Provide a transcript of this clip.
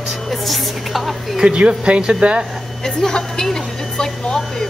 It's just a copy. Could you have painted that? It's not painted, it's like wallpaper.